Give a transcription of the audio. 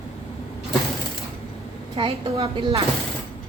ใช้ตัวเป็นหลัก